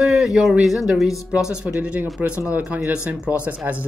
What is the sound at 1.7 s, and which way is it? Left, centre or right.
Speech, right.